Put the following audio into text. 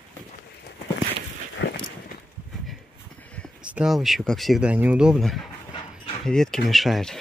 Стал еще, как всегда, неудобно. Ветки мешают.